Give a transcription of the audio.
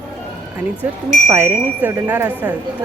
आणि जर तुम्ही पायऱ्याने चढणार असाल तर.